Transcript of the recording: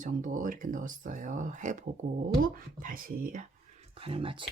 정도 이렇게 넣었어요. 해보고 다시 간을 맞추.